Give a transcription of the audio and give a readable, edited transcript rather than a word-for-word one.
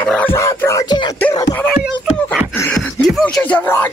Ты родовая сука! Ебучая в рот!